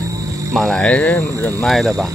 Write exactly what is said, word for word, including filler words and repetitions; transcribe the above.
马来人卖的吧。